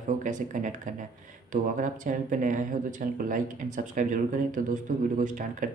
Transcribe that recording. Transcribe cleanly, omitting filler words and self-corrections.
को कैसे कनेक्ट करना है। तो अगर आप चैनल पर नए आए हो तो चैनल को like and subscribe जरूर करें। तो दोस्तों वीडियो को स्टार्ट करते।